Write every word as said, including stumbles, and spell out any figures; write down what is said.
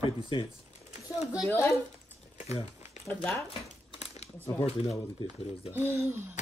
Fifty cents. So good Really? though. Yeah. Like that? Unfortunately, no, it wasn't this, but it was the.